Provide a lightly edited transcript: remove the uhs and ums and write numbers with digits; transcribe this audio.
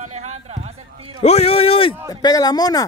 Uy, uy, uy. Te pega la mona.